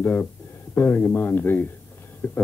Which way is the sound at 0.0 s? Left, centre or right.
Left.